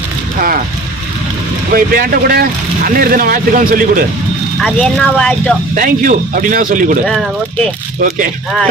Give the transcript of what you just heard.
இப்போ என்கிட்ட கூட அன்னையர் தின வாழ்த்துக்கள்னு சொல்லி கொடு. அது என்ன வாழ்த்தோ? Thank you அப்படின்னா சொல்லி கொடு. ஓகே. ஓகே.